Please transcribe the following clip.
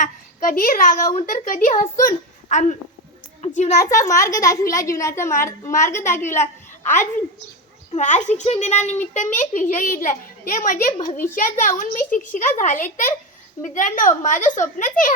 कधी रागावून तर कधी हसून जीवनाचा मार्ग दाखविला, जीवनाचा मार्ग दाखविला. आज आज शिक्षण दिनानिमित्त मी एक विषय घेतला, ते म्हणजे भविष्यात जाऊन मी शिक्षिका झाले तर. मित्रांनो, माझं स्वप्नच हे.